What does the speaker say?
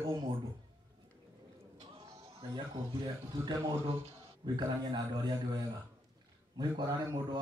Ũmũndũ Ngai akũmbire ũtuĩke mũndũ ũikaranie na andũ arĩa angĩ wega. Mũhiko ararĩ mũndũ.